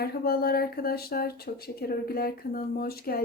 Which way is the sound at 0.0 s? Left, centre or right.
Left.